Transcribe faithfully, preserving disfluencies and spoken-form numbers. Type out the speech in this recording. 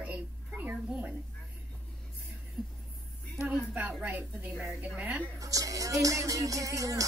A prettier woman. Sounds about right for the American man. In nineteen fifty-one.